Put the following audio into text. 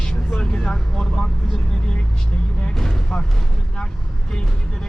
Bu bölgeden orman ürünleri, işte yine farklı ürünler temin ederek.